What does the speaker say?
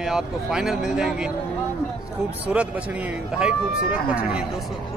आपको फाइनल मिल जाएंगी। खूबसूरत बछड़ी है, इंतहाई खूबसूरत बछड़ी है दोस्तों।